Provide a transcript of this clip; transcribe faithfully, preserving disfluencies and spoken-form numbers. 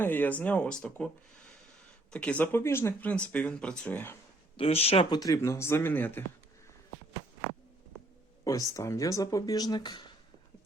Я зняв ось таку, такий запобіжник, в принципі, він працює. Ще потрібно замінити. Ось там є запобіжник.